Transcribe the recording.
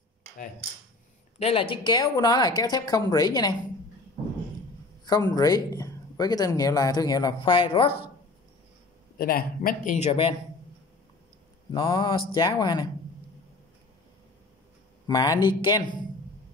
Đây là chiếc kéo của nó là kéo thép không rỉ nha nè, không rỉ, với cái thương hiệu là Firos. Đây nè, made in Japan. Nó giá quá nè, mạ niken.